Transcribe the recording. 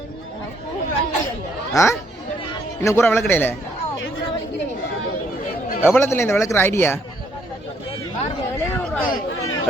ஆ, இன்னும் கூரை விளக்குடையில. எவ்வளோத்துல இந்த விளக்குற ஐடியா?